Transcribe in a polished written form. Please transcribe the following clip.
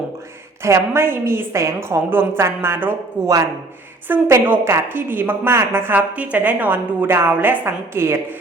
แถมไม่มีแสงของดวงจันทร์มารบกวน ซึ่งเป็นโอกาสที่ดีมากๆนะครับ ที่จะได้นอนดูดาวและสังเกต